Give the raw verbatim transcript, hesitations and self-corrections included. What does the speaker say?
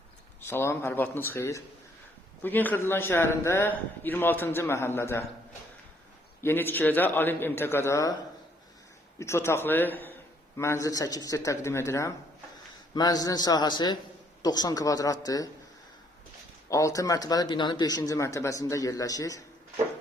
Salam, hər vaxtınız xeyir. Bugün Xırdalan şəhərində iyirmi altıncı məhəllədə, yeni tikilidə Olimp M T K-da üç otaqlı mənzil çəkib sizə təqdim edirəm. Mənzilin sahəsi doxsan kvadratdır. altı mərtəbəli binanın beşinci mərtəbəsində yerləşir.